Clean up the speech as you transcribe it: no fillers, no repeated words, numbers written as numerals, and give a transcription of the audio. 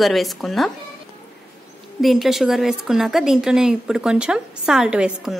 Sugar వేసుకుందాం. దీంట్లో sugar వేసుకున్నాక దీంట్లోనే ఇప్పుడు కొంచెం సాల్ట్ వేసుకుందాం.